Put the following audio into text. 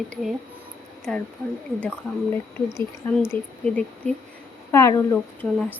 তারপর দেখো আমরা একটু দেখলাম, দেখতে দেখতে আরও লোকজন আসছে।